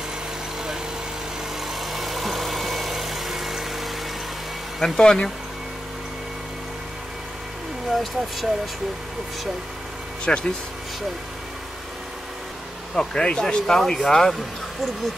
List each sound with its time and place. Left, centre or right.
1.7 s vehicle: centre
4.7 s speech: centre
7.9 s speech: centre
10.2 s speech: left
12.9 s speech: left
13.6 s speech: centre